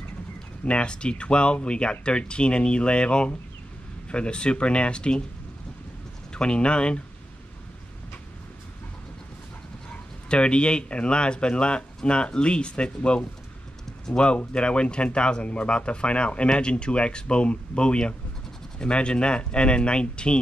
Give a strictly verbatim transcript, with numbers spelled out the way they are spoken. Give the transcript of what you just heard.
Nasty twelve. We got thirteen and eleven for the super nasty. twenty-nine. thirty-eight, and last but not least, that whoa, whoa, did I win ten thousand? We're about to find out. Imagine two X, boom, booyah. Imagine that. And then nineteen.